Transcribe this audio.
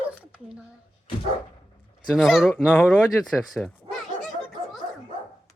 Це на городі це все? Да, ідемо покажу.